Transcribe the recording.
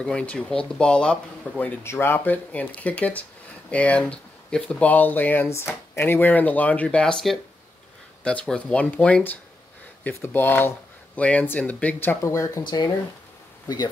We're going to hold the ball up, we're going to drop it and kick it, and if the ball lands anywhere in the laundry basket, that's worth 1 point. If the ball lands in the big Tupperware container, we get